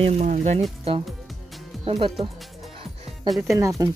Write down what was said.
Yung mga ganito. Ano ba to? Natitinapon.